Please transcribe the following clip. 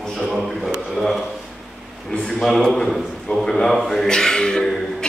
כמו שאמרתי בהתחלה, זו משימה לא קלה, לא קלה.